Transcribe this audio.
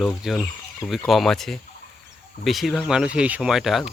লোকজন খুবই কম আছে। বেশিরভাগ মানুষ এই সময়টা।